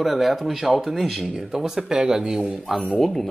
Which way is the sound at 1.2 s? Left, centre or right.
Centre.